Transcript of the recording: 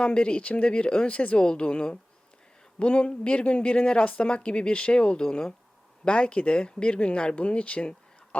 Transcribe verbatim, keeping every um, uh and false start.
Beri içimde bir önsezi olduğunu, bunun bir gün birine rastlamak gibi bir şey olduğunu, belki de bir günler bunun için.